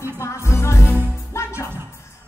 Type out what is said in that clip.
One drop.